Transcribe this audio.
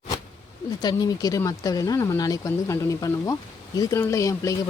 இந்த தண்ணி விற்கிற மற்ற வேலைனா நம்ம நாளைக்கு வந்து கண்டினியூ பண்ணுவோம். இதுக்கு நடுவில் என் பிள்ளைங்க.